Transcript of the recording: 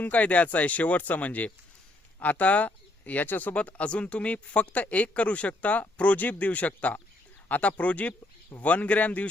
काय द्यायचं आहे शेवटचं म्हणजे, आता याच्यासोबत अजून तुम्ही फक्त एक करू शकता, प्रोजिप देऊ शकता. आता प्रोजिप 1 ग्रॅम देऊ.